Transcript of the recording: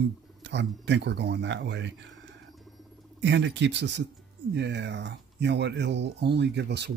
I think we're going that way. And it keeps us, yeah, you know what, it'll only give us